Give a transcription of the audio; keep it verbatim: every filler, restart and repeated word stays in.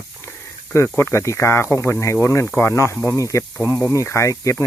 คือกฎกติกาของเพิ่นให้โอนเงินก่อนเนาะบ่มีเก็บผมบ่มีขายเก็บเงิน